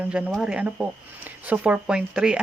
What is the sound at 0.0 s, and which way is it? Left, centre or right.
Speech, centre.